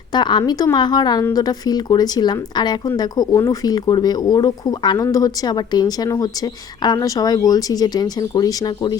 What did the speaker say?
তা আমি তো মা হওয়ার আনন্দটা ফিল করেছিলাম, আর এখন দেখো অনু ফিল করবে, ওরও খুব আনন্দ হচ্ছে, আবার টেনশানও হচ্ছে। আর আমরা সবাই বলছি যে টেনশন করিস না করিস।